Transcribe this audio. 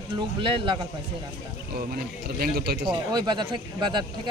লোক বলে লাগাল পাইছে রাস্তা। ও, মানে তারা ব্যাংক ধরতে হইতেছে? ওই বাজার থেকে।